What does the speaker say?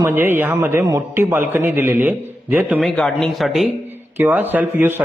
म्हणजे ह्यामध्ये मोठी बाल्कनी दिलेली आहे, जे तुम्ही गार्डनिंगसाठी किंवा सेल्फ यूजसाठी.